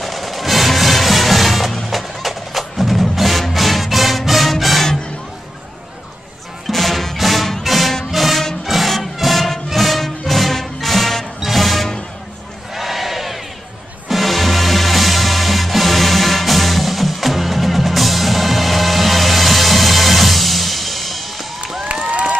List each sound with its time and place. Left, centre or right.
0.0 s music: centre
6.7 s music: centre
12.7 s crowd: centre
14.0 s music: centre
21.8 s a sound: right